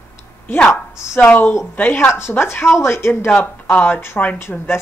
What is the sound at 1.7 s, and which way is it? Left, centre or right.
Speech, left.